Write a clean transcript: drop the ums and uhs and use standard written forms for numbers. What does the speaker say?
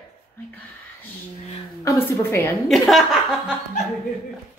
Oh my gosh. I'm a super fan.